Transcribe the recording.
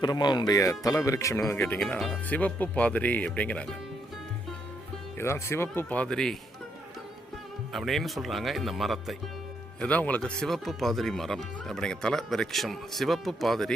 பெருமானுடைய தல விருட்சம் என்னன்னு கேட்டிங்கன்னா சிவப்பு பாதிரி அப்படிங்கிறாங்க. இதுதான் சிவப்பு பாதிரி அப்படின்னு சொல்கிறாங்க இந்த மரத்தை. இதுதான் உங்களுக்கு சிவப்பு பாதிரி மரம் அப்படிங்க. தல விருட்சம் சிவப்பு பாதிரி.